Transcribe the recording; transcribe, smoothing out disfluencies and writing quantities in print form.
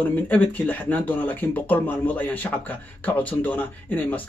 Min ebedkii la xidhnaan doona, laakiin 100 maalmood ayaan shacabka ka codsan doonaa inay.